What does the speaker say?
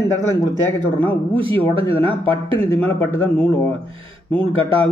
இந்த இடத்துல உங்களுக்கு தேய்க்க சொல்கிறேன்னா, ஊசி உடஞ்சதுன்னா பட்டுன்னு இது மேலே பட்டு தான் நூல் கட்டாகும்.